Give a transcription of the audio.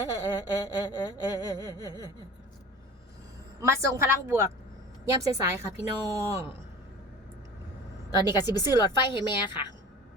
มาส่งพลังบวก ยามสายๆค่ะพี่น้อง ตอนนี้ก็สิไปซื้อหลอดไฟให้แม่ค่ะ